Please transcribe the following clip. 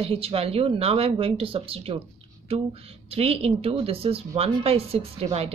H value. Now I am going to substitute 2 3 into this is 1 by 6 divided.